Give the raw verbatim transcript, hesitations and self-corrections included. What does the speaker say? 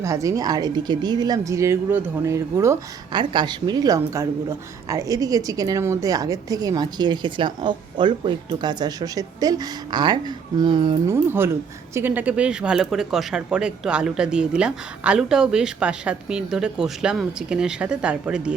ভাজিনি। আর এদিকে দিয়ে দিলাম জিরের গুঁড়ো, ধনের গুঁড়ো আর কাশ্মীরি লঙ্কার গুঁড়ো। আর এদিকে চিকেনের মধ্যে আগের থেকেই মাখিয়ে রেখেছিলাম অল্প একটু কাঁচা সর্ষের তেল আর নুন, হলুদ। চিকেনটাকে বেশ ভালো করে কষার পরে একটু আলুটা দিয়ে দিলাম। আলুটাও বেশ পাঁচ সাত মিনিট ধরে কষলাম চিকেনের সাথে, তারপরে দিয়ে।